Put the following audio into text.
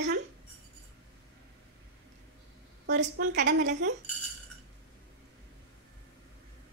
ஒரு ஸ்பூன் கடமிளகு.